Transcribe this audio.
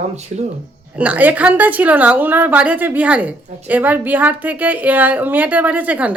ছিল না, এখানটা ছিল না, ওনার বাড়ি হচ্ছে বিহারে। এবার বিহার থেকে মেয়েটার বাড়ি হচ্ছে এখানটা।